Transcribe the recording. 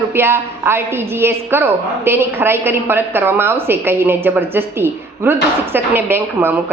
રૂપિયા આરટીજીએસ કરો, તેની ખરાઈ કરી પરત કરવામાં આવશે કહીને જબરજસ્તી વૃદ્ધ શિક્ષકને બેંકમાં મોકલ્યા.